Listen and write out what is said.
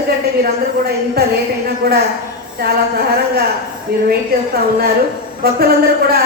ఎందుకంటే మీరందరూ కూడా ఇంత లేట్ అయినా కూడా చాలా సహనంగా మీరు వెయిట్ చేస్తూ ఉన్నారు. భక్తులందరూ కూడా.